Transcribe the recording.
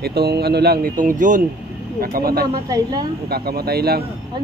Itong ano lang, nitong June. Kakamatay. Mamatay lang. Kakamatay lang.